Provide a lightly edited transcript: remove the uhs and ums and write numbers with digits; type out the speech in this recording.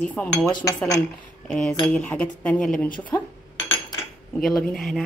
نظيفة، ما هواش مثلا زي الحاجات التانية اللي بنشوفها. ويلا بينا.